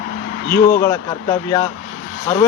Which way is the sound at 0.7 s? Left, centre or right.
Centre.